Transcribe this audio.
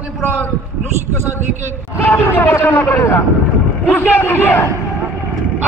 पूरा न्यूज़ के साथ लेके सब मिलके बचाना पड़ेगा। उसका देखिए।